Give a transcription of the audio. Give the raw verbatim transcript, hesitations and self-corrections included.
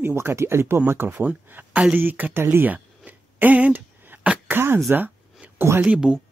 Wakati alipewa microphone aliikatalia and akaanza kuharibu.